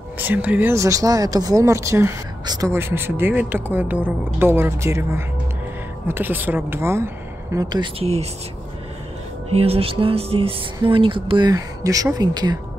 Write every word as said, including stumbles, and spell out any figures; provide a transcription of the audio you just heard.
Всем привет! Зашла, это в Walmart. сто восемьдесят девять такое долларов дерево. Вот это сорок два. Ну, то есть есть. Я зашла здесь. Ну, они как бы дешевенькие.